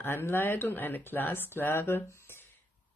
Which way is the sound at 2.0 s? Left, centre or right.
Left.